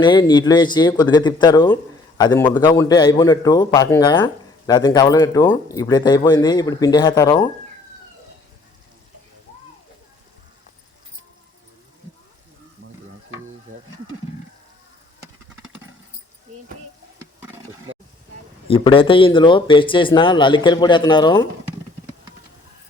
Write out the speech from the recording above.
నీటిలో వేసి కొద్దిగా తిప్పుతారు. అది ముద్దగా ఉంటే అయిపోయినట్టు పాకంగా, లేకపోతే ఇంకా అవ్వలేనట్టు. ఇప్పుడైతే అయిపోయింది. ఇప్పుడు పిండి వేస్తారు. ఇప్పుడైతే ఇందులో పేస్ట్ చేసిన లాలిక్కయల పొడి వేస్తున్నారు.